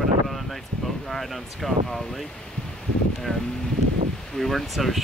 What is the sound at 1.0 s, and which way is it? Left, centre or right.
Speech, centre.